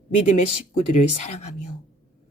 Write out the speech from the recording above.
믿음의 식구들을 사랑하며.